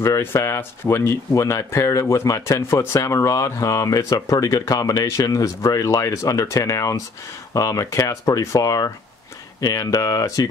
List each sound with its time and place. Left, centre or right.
0.0 s speech: left